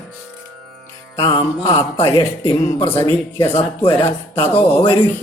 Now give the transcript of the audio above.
താം ആത്തയഷ്ടിം പ്രസമീക്ഷ്യ സത്വര തതോ.